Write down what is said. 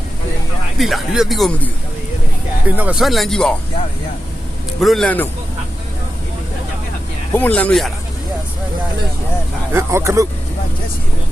သိလားဒီပြသိကိုမသိဘူး။အေးနောက်ကဆွဲလန်ကြည့်ပါဦး။ဘလို့လန်တော့ဘုံမလန်လို့ရလားဟမ်အော်ခလုတ်။